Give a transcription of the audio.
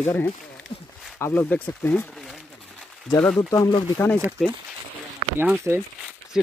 Tiger हैं, आप लोग देख सकते हैं। ज़्यादा दूर तो हम लोग दिखा नहीं सकते यहाँ से।